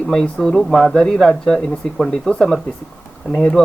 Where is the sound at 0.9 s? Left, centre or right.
Centre.